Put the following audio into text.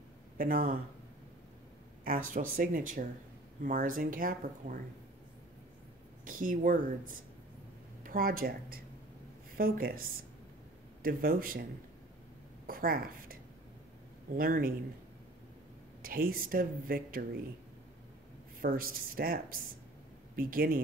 Binah. Astral signature, Mars in Capricorn. Key words: project, focus, devotion, craft, learning, taste of victory, first steps, beginning.